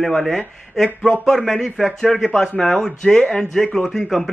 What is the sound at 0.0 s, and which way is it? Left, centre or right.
Speech, centre.